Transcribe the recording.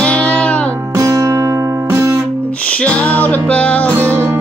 And shout about it.